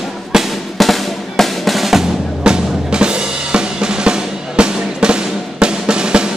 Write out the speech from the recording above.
(no speech)